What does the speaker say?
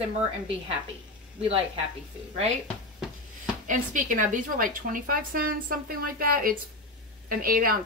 Simmer and be happy. We like happy food, right? And speaking of, these were like 25 cents, something like that. It's an 8-ounce.